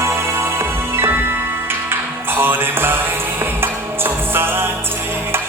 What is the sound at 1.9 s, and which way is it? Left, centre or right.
Music, right.